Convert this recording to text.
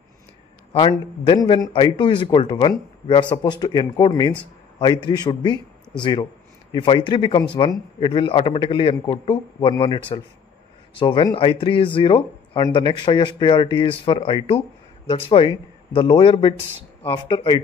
And then when I2 is equal to 1, we are supposed to encode, means I3 should be 0. If I3 becomes 1, it will automatically encode to 1 1 itself. So when I3 is 0 and the next highest priority is for I2, that's why the lower bits after I2